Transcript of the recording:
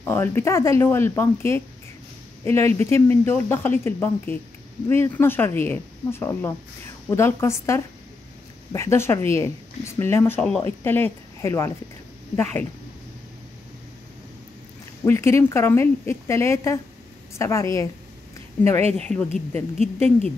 البتاع ده اللي هو البانكيك، العلبتين من دول، ده خليط البانكيك ب 12 ريال ما شاء الله. وده الكاستر ب 11 ريال، بسم الله ما شاء الله. التلاتة حلو على فكرة، ده حلو. والكريم كراميل التلاتة 7 ريال. النوعية دي حلوة جدا جدا جدا.